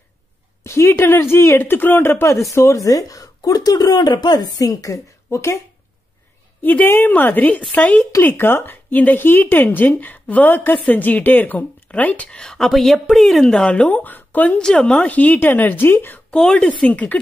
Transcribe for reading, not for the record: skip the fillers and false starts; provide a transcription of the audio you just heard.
Heat energy எடுத்துக்கிறோன்றப்ப அது source, கொடுத்துடுறோன்றப்ப அது sink. Okay, இதே மாதிரி சைக்கிளிக்கா இந்த ஹீட் என்ஜின் ஒர்க்கை செஞ்சுக்கிட்டே இருக்கும். ரைட்? அப்ப எப்படி இருந்தாலும் கொஞ்சமா heat energy gold சிங்க்குக்கு.